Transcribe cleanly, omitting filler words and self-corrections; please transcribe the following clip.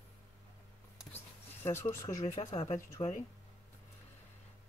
Si ça se trouve, ce que je vais faire, ça va pas du tout aller.